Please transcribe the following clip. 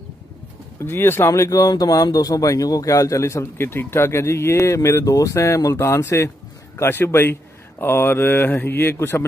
जी अस्सलाम वालेकुम तमाम दोस्तों भाइयों को, क्या हाल चाल है? सब के ठीक ठाक है जी। ये मेरे दोस्त हैं मुल्तान से काशिफ भाई, और ये कुछ अपने।